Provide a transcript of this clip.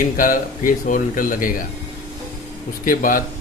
का फेस और न्यूट्रल लगेगा। उसके बाद।